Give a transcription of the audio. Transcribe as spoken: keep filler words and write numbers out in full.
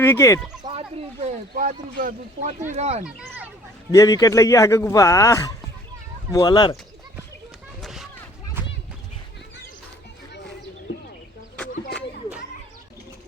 Wicket. પાંત્રીસ પાંત્રીસ પાંત્રીસ રન. બે વિકેટ લઈ ગયા હગુભા બોલર.